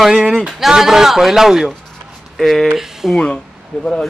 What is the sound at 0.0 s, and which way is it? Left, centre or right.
A woman's voice, centre.